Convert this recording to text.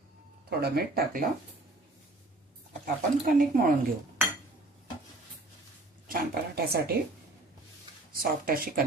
थोडं मीठ टाकलं. आता आपण कणिक मळून घेऊ. छान पराठ्यासाठी सॉफ्ट अशी कणिक.